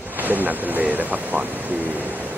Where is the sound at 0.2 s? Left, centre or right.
Right.